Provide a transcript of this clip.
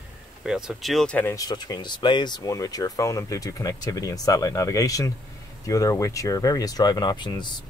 We also have dual 10-inch touchscreen displays, one with your phone and Bluetooth connectivity and satellite navigation, the other with your various driving options.